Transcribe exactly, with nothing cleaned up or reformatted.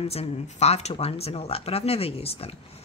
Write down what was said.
and five to ones and all that, but I've never used them.